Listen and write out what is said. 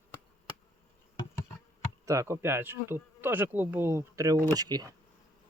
Так, опять же, тут теж клуб був, три вулочки.